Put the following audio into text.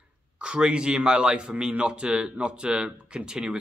Crazy in my life for me not to continue with.